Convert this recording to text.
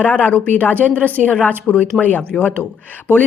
ફરાર આરોપી રાજેન્દ્રસિંહ રાજપુરોહિત મળી આવ્યો હતો. પોલીસ.